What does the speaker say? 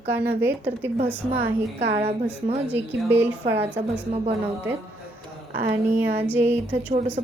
का नव्हे तर ती भस्म आहे, काळा भस्म, जे की बेलफळाचा भस्म बनवतात. आणि जे इथं छोटंसं.